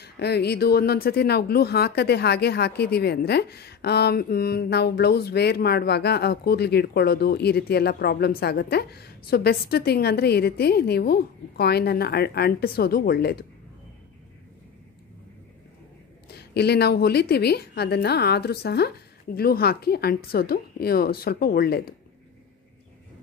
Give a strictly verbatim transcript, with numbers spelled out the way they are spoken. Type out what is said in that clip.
ಇದು ಒಂದೊಂದು ಸತಿ ನಾವು ಗ್ಲೂ ಹಾಕದೆ ಹಾಗೆ ಹಾಕಿದ್ದೀವಿ ಅಂದರೆ ನಾವು ಬ್ಲೌಸ್ ವೇರ್ ಮಾಡುವಾಗ ಕೂದಲಿಗೆ ಹಿಡ್ಕೊಳ್ಳೋದು ಈ ರೀತಿ ಎಲ್ಲ ಪ್ರಾಬ್ಲಮ್ಸ್ ಆಗುತ್ತೆ. So best thing ಅಂದರೆ ಈ ರೀತಿ ನೀವು ಕಾಯಿನನ್ನು ಅಂಟಿಸೋದು ಒಳ್ಳೆಯದು. ಇಲ್ಲಿ ನಾವು ಹೊಲಿತೀವಿ ಅದನ್ನು, ಆದರೂ ಸಹ ಗ್ಲೂ ಹಾಕಿ ಅಂಟಿಸೋದು ಸ್ವಲ್ಪ ಒಳ್ಳೆಯದು.